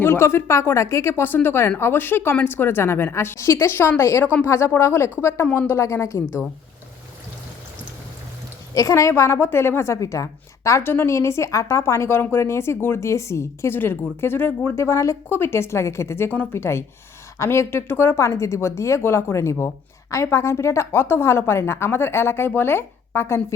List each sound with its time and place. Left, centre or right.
0.0 s a woman's voice: left
8.7 s a woman's voice: left
10.8 s speech: left
14.8 s a woman's voice: left
15.3 s speech: left